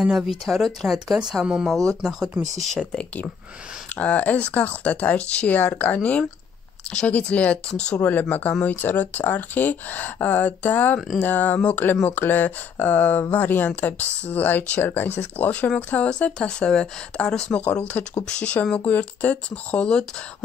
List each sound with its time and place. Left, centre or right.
0.0 s speech: centre
4.0 s speech: left
8.0 s speech: left
15.9 s speech: centre